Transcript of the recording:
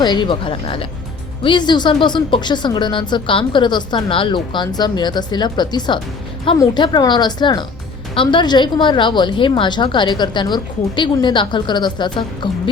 फैरी बघायला मिळाल्या. 20 दिवसांपासून पक्ष संघटनांचं काम करत असताना लोकांचा मिळत असलेला प्रतिसाद हा मोठ्या प्रमाणावर असल्यानं आमदार जयकुमार रावल हे माझ्या कार्यकर्त्यांवर खोटे गुन्हे दाखल करत असल्याचा गंभीर